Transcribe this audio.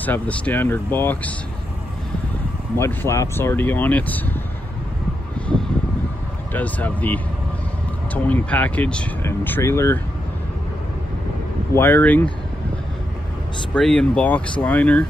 Have the standard box, mud flaps already on it. Does have the towing package and trailer wiring, spray and box liner.